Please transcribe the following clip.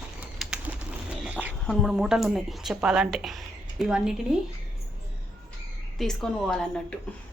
2-3 మూటలు ఉన్నాయి చెప్పాలంటే. ఇవన్నిటిని తీసుకొని పోవాలన్నట్టు.